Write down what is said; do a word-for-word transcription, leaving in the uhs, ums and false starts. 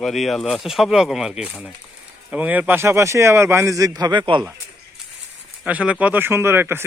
আলু আছে, সব রকম আর কি এখানে। এবং এর পাশাপাশি আবার বাণিজ্যিকভাবে কলা। আসলে কত সুন্দর একটা।